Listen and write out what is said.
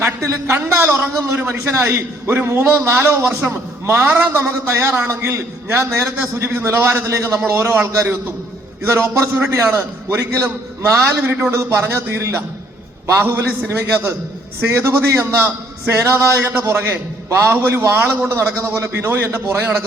കട്ടിൽ കണ്ടാൽ ഉറങ്ങുന്ന ഒരു മനുഷ്യനായി ഒരു 3-4 വർഷം മാറാൻ നമുക്ക് തയ്യാറാണെങ്കിൽ ഞാൻ നേരത്തെ സൂചിപ്പിച്ച നിലവാരത്തിലേക്ക് നമ്മൾ ഓരോ ആൾക്കാരും എത്തും. ഇതൊരു ഓപ്പർച്യൂണിറ്റിയാണ്. ഒരിക്കലും 4 മിനിറ്റ് കൊണ്ട് ഇത് പറഞ്ഞാൽ തീരില്ല. ബാഹുബലി സിനിമയ്ക്കകത്ത് സേതുപതി എന്ന സേനാനായകന്റെ പുറകെ ബാഹുബലി വാളും കൊണ്ട് നടക്കുന്ന പോലെ ബിനോയ് എന്റെ പുറകെ നടക്കുന്ന.